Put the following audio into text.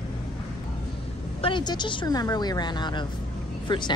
But I did just remember we ran out of fruit snacks.